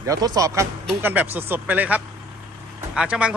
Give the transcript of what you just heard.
เดี๋ยวทดสอบครับดูกันแบบสดๆไปเลยครับ ช่างบัง